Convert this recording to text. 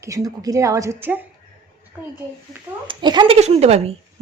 কি সুন্দর কোকিলের আওয়াজ হচ্ছে, এখান থেকে শুনতে পাবি।